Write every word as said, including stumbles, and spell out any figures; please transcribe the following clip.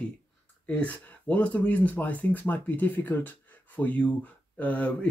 Is one of the reasons why things might be difficult for you uh,